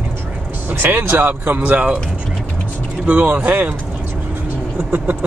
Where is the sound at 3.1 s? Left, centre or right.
Right.